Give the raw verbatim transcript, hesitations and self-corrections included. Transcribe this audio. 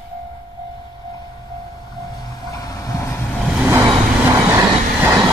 (no speech)